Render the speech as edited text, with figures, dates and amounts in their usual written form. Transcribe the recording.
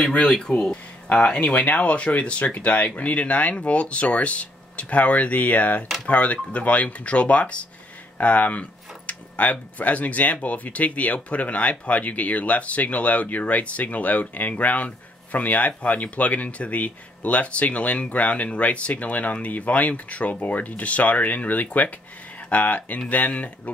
Really cool. Anyway, now I'll show you the circuit diagram. You need a 9-volt source to power the volume control box. As an example, if you take the output of an iPod, you get your left signal out, your right signal out, and ground from the iPod, and you plug it into the left signal in, ground, and right signal in on the volume control board. You just solder it in really quick, and then